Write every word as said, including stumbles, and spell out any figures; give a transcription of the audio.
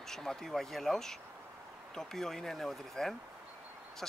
Σωματείου Αγέλαος, το οποίο είναι νεοδρυθέν. Σας